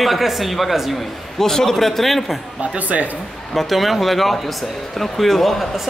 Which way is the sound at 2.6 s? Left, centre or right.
Right.